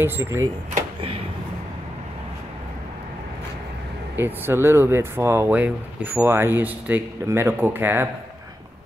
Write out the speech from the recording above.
Basically, it's a little bit far away. Before I used to take the medical cab.